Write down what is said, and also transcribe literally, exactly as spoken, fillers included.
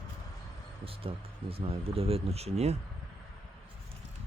Ось так, не знаю, буде видно чи ні.